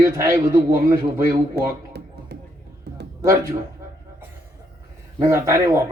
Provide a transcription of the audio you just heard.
થાય બધું ગોમને શોભે એવું કોક કરજો. ને અત્યારે.